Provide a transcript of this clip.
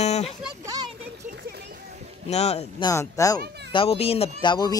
Just like that, and then change it later. No, that will be in the, that will be.